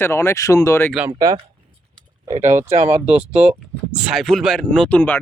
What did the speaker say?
অনেক সুন্দর এই গ্রামটা। এটা হচ্ছে আমার দোস্ত সাইফুল ভাইয়ের নতুন বাড়ি।